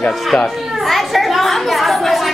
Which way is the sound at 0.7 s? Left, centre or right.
Centre.